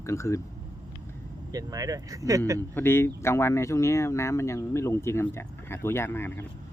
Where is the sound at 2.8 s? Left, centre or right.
Centre.